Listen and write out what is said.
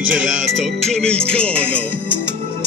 Gelato con il cono.